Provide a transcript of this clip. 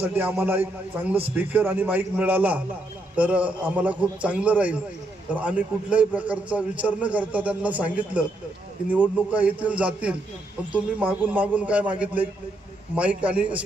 साठी आम्हाला एक चांगलं स्पीकर आणि माईक मिळाला तर आम्हाला खूप चांगलं राहील. तर आम्ही कुठल्याही प्रकारचा विचार न करता त्यांना सांगितलं की निवडणुका येतील जातील, पण तुम्ही मागून मागून काय मागितले, माईक आणि.